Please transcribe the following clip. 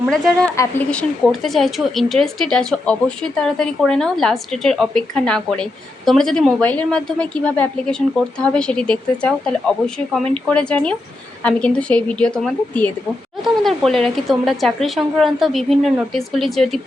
তোমরা যারা অ্যাপ্লিকেশন করতে চাইছো, ইন্টারেস্টেড আছো, অবশ্যই তাড়াতাড়ি করে নাও লাস্ট ডেটের অপেক্ষা না করে। তোমরা যদি মোবাইলের মাধ্যমে কীভাবে অ্যাপ্লিকেশন করতে হবে সেটি দেখতে চাও, তাহলে অবশ্যই কমেন্ট করে জানিও, আমি কিন্তু সেই ভিডিও তোমাদের দিয়ে দেবো। তো তোমাদের বলে রাখি, তোমরা চাকরি সংক্রান্ত বিভিন্ন নোটিশগুলি যদি